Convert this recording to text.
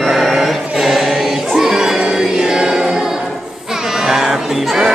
Birthday to you. Happy birthday.